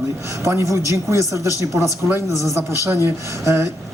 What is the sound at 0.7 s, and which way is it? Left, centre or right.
Speech, right.